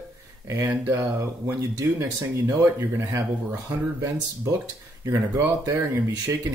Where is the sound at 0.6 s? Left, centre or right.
Right.